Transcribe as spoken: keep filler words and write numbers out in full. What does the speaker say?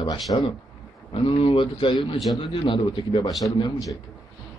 Abaixando, mas não vou cair, não adianta de nada, vou ter que me abaixar do mesmo jeito.